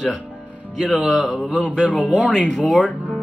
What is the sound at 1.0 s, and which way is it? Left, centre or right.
Speech, centre.